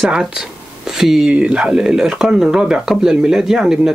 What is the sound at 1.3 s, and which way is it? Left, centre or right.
Speech, centre.